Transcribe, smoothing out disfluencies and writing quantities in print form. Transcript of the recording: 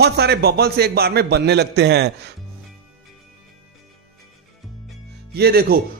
बहुत सारे बबल्स एक बार में बनने लगते हैं। ये देखो।